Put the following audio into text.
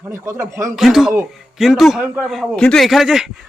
মানে কতটা ভয়ঙ্কর কিন্তু ভাবো, কিন্তু ভয়ঙ্কর ভাবো। কিন্তু এখানে যে